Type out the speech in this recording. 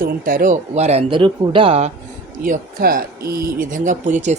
ఉంటారో వారందరూ కూడా ఈ యొక్క ఈ విధంగా పూజ.